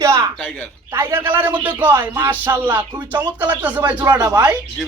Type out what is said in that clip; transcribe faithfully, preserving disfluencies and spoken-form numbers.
Tiger. Tiger কালারের মধ্যে কয়, মাশাআল্লাহ, খুবই চমৎকার লাগতেছে ভাই জোড়াটা ভাই। জি।